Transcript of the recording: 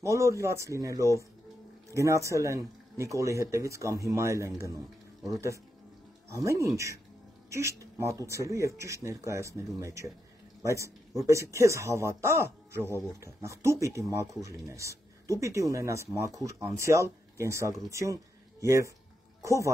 Մոլորված լինելով գնացել են Նիկոլի հետևից կամ հիմա էլ են գնում, որովհետև ամեն ինչ ճիշտ մատուցելու եւ ճիշտ ներկայացնելու մեջ է, բայց որպեսզի քեզ հավատա ժողովուրդը, նախ դու պիտի մաքուր լինես, դու պիտի ունենաս մաքուր անցյալ, կենսագրություն եւ քո։